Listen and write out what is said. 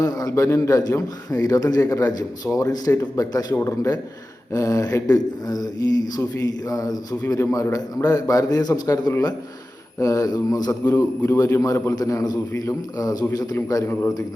അൽബാനിയൻ രാജ്യം, 25 ഏക്കർ രാജ്യം, sovereign state of ബക്താഷി ഓർഡറിന്റെ ഹെഡ് ഈ സൂഫി വര്യന്മാരുടെ, നമ്മുടെ ഭാരതീയ സംസ്കാരത്തിലുള്ള സദ്ഗുരു ഗുരുവര്യന്മാരെ പോലെ തന്നെയാണ് സൂഫിസത്തിലും കാര്യങ്ങൾ പ്രവർത്തിക്കുന്നത്.